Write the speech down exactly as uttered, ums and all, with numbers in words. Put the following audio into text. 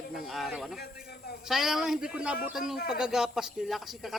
Ng araw, ano. Sayang lang hindi ko naabutan yung paggagapas nila kasi.